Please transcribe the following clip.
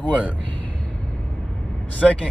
What? Second